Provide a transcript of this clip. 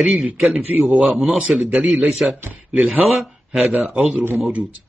يتكلم فيه وهو مناصر للدليل ليس للهوى، هذا عذره موجود.